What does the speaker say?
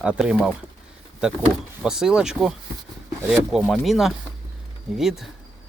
Отримав таку посилочку Ricom Amino від